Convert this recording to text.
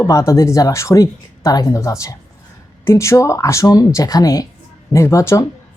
বা তাদের যারা শরিক তারা কিন্তু যাচ্ছে। 300 আসন যেখানে নির্বাচন,